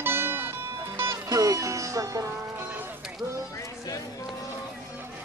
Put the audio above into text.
Keiki.